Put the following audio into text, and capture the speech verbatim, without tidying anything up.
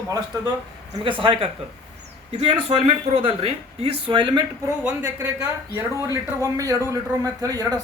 ಭಾಳಷ್ಟು ಅದು ನಿಮಗೆ ಸಹಾಯಕ ಆಗ್ತದೆ. ಇದು ಏನು ಸಾಯಿಲ್ಮೇಟ್ ಪ್ರೋ ಅದಲ್ರಿ, ಈ ಸಾಯಿಲ್ಮೇಟ್ ಪ್ರೋ ಒಂದು ಎಕರೆಗೆ ಎರಡೂವರೆ ಲೀಟರ್ ಒಮ್ಮೆ, ಎರಡೂವರೆ ಲೀಟರ್ ಒಮ್ಮೆ ಅಂತ ಹೇಳಿ ಎರಡು.